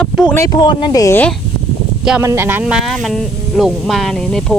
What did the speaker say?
ปลูกในโพนนั่นเด๋ เจ้ามันอันนั้นมา มันหลงมาในโพ